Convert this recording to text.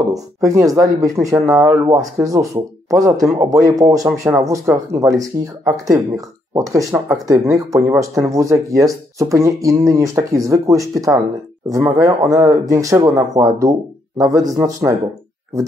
Pewnie zdalibyśmy się na łaskę ZUS-u. Poza tym oboje poruszamy się na wózkach inwalidzkich aktywnych. Podkreślam aktywnych, ponieważ ten wózek jest zupełnie inny niż taki zwykły szpitalny. Wymagają one większego nakładu, nawet znacznego.